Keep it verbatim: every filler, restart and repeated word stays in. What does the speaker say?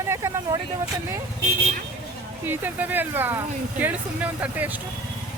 ಯಾಕ ನಾವು ನೋಡಿದ್ದೆ ಅವತ್ತಲ್ಲಿ ಈ ಥರದವೇ ಅಲ್ವಾ? ಕೇಳಿ ಸುಮ್ಮನೆ ಒಂದು ತಟ್ಟೆ ಎಷ್ಟು.